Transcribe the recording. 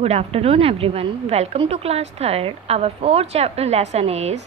Good afternoon everyone. Welcome to class 3rd. Our fourth lesson is